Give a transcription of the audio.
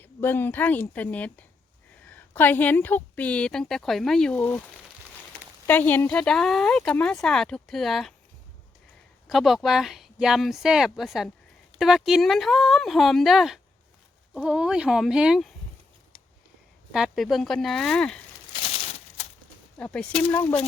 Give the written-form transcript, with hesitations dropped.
เบิ่งทางอินเทอร์เน็ต ข่อยเห็นทุกปีตั้งแต่ข่อยมาอยู่ แต่เห็นเธอได้ก็มาสาทุกเทือ เขาบอกว่ายำแซ่บว่าสันแต่ว่ากินมันหอมหอมเด้อ โอ้ยหอมแห้ง ตัดไปเบิ่งก่อนนะ เอาไปซิมลองเบิ่ง